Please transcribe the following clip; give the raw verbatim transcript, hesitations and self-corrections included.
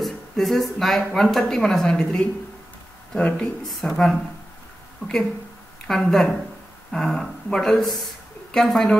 This is nine, one thirty minus ninety-three, thirty-seven. Okay, and then uh, what else you can find out?